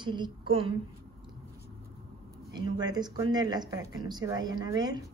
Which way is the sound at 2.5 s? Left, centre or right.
Centre.